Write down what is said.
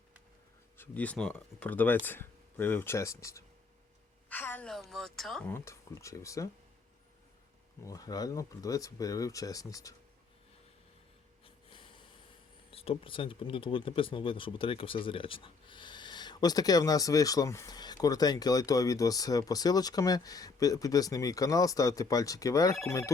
Щоб дійсно продавець проявив чесність. Hello, Moto. От, включився. Ну, реально, продавець проявив чесність. 100% тут написано, видно, що батарейка все заряджена. Ось таке в нас вийшло коротеньке лайтове відео з посилочками. Підписуйтесь на мій канал, ставте пальчики вверх, коментуйте.